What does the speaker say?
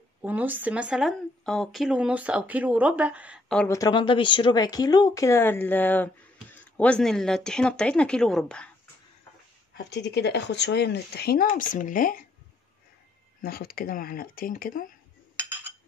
ونص مثلا، أو كيلو ونص أو كيلو وربع، أو البطرمان ده بيشيل ربع كيلو كده. وزن الطحينه بتاعتنا كيلو وربع. هبتدي كده اخد شوية من الطحينه، بسم الله. ناخد كده معلقتين كده.